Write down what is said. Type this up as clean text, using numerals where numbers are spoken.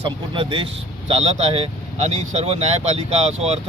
संपूर्ण देश चालत आहे आणि सर्व न्यायपालिका असो, अर्थ.